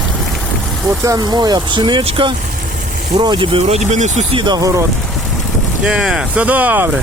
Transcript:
Оце моя пшеничка. Вроді би не сусіда город. Ні, все добре.